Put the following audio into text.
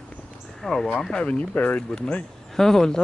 Oh, well, I'm having you buried with me. Oh,